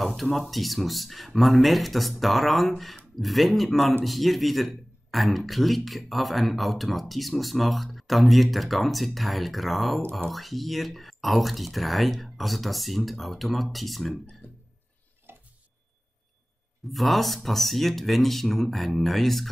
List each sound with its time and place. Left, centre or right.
0.0 s a man's voice: centre
14.4 s music: left
15.3 s tick-tock: right
16.9 s a man's voice: centre